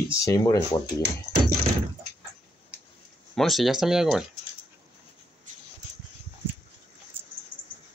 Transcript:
Seymour en cuanto llegue. Bueno, si ya está medio a comer.